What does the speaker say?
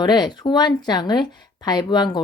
소환장을 발부한.